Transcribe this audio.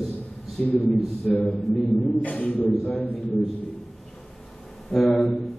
Síndromes MEN1, MEN2A e MEN2B.